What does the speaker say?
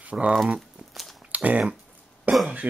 From